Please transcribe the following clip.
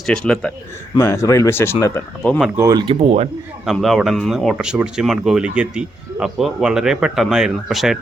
സ്റ്റേഷനിലെത്താൻ, railway സ്റ്റേഷനിലെത്താൻ. അപ്പോൾ മഡ്ഗോവിലേക്ക് പോകാൻ നമ്മൾ അവിടെ നിന്ന് ഓട്ടോറിക്ഷ പിടിച്ച് മഡ്ഗോവിലേക്ക് എത്തി. അപ്പോൾ വളരെ പെട്ടെന്നായിരുന്നു. പക്ഷേ